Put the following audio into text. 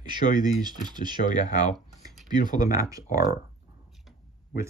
Show you these just to show you how beautiful the maps are with.